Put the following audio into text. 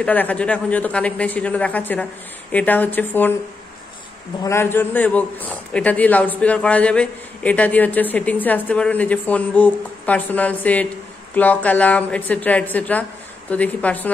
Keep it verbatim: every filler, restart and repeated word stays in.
সেটা দেখার জন্য। এখন যেহেতু কানেক্ট নেই, সেই জন্য দেখাচ্ছে না। এটা হচ্ছে ফোন ধরার জন্য এবং এটা দিয়ে লাউড স্পিকার করা যাবে। এটা দিয়ে হচ্ছে সেটিংসে আসতে পারবেন, এই যে phone book, personal set, clock, alarm, etcetera etcetera. তো দেখি পার্সোনাল।